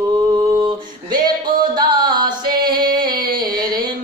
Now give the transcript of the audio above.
बेखुदा से।